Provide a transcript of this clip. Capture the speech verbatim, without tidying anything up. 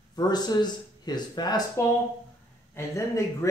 versus his fastball, and then they